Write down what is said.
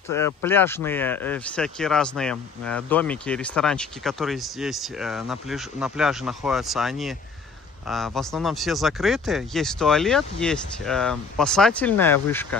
Пляжные всякие разные домики, ресторанчики, которые здесь на пляже находятся, они в основном все закрыты. Есть туалет, есть спасательная вышка.